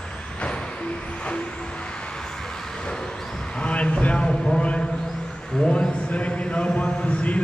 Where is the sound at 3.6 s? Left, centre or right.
Left.